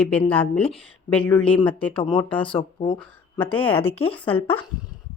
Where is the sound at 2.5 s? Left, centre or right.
Left.